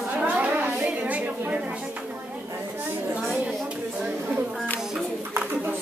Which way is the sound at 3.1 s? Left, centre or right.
Centre.